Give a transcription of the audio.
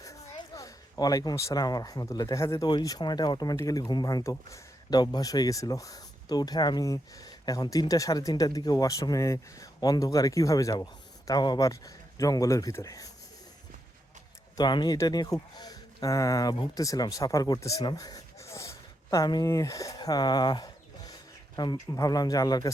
ওয়ালাইকুম আসসালাম রহমতুল্লাহ। দেখা যেত ওই সময়টা অটোমেটিক্যালি ঘুম ভাঙতো, এটা অভ্যাস হয়ে গেছিলো। তো উঠে আমি এখন 3টা 3:30টার দিকে ওয়াশরুমে অন্ধকারে কিভাবে যাব, তাও আবার জঙ্গলের ভিতরে। তো আমি এটা নিয়ে খুব ভুগতেছিলাম, সাফার করতেছিলাম। তা আমি ভাবলাম যে আল্লাহর কাছে।